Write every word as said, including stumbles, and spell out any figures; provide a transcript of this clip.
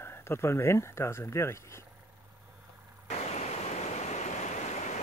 Dort wollen wir hin, da sind wir richtig.